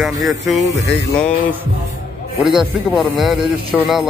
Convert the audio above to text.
Down here too, the 8 lows. What do you guys think about them, man? They're just chilling out.